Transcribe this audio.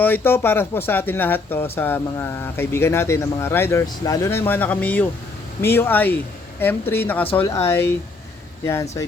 So ito para po sa atin lahat to, sa mga kaibigan natin, ng mga riders, lalo na yung mga naka Mio, Mio I, M3, naka Sol I. Yan, so.